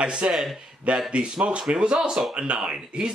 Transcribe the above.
I said that the Smokescreen was also a 9. He's